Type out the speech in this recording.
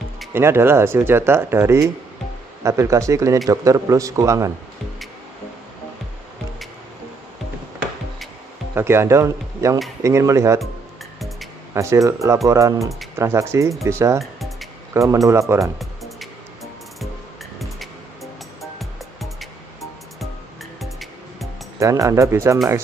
Ini adalah hasil cetak dari aplikasi Klinik Dokter Plus Keuangan. Bagi Anda yang ingin melihat hasil laporan transaksi, bisa ke menu laporan. Dan Anda bisa